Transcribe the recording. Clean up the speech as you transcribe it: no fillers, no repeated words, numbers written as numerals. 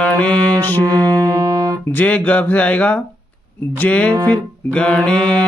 गणेश, जे ग से आएगा, जे फिर गणेश।